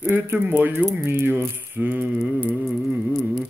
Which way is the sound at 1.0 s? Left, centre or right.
Right.